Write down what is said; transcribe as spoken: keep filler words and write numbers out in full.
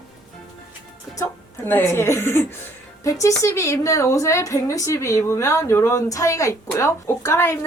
그쵸? 네. 백칠십이 입는 옷을 백육십이 입으면 이런 차이가 있고요. 옷 갈아입는